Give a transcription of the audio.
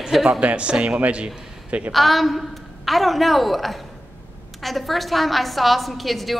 Hip hop dance scene. What made you pick hip hop? I don't know. The first time I saw some kids doing